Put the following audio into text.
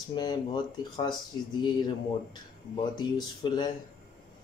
इसमें बहुत ही ख़ास चीज़ दी है ये रिमोट, बहुत ही यूज़फुल है।